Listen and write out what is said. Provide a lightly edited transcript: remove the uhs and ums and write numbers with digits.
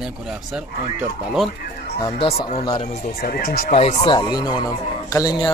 Ham ko'ryapsizlar, 14 balon hamda salonlarimiz, do'stlar, 3-pozitsiya linoleum qilingan.